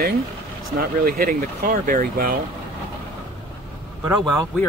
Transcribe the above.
It's not really hitting the car very well. But oh well, we